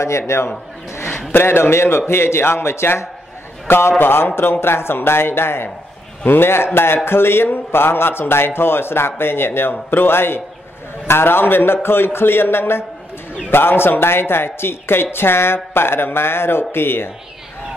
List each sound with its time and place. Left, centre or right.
0.3 s a man's voice: left
1.3 s a man's voice: left
3.6 s a man's voice: left